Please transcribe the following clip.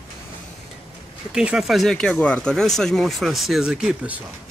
O que a gente vai fazer aqui agora? Tá vendo essas mãos francesas aqui, pessoal?